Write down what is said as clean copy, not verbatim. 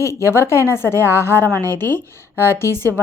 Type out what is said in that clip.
ఎవరికైనా సరే ఆహారం అనేది తీసి.